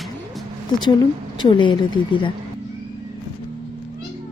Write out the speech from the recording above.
তো চলুন, চলে এলো দিদিরা।